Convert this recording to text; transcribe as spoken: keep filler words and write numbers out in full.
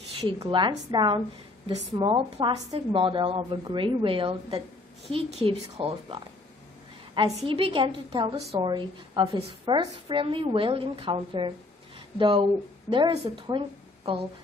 She glanced down the small plastic model of a gray whale that he keeps close by. As he began to tell the story of his first friendly whale encounter, though there is a twinkle.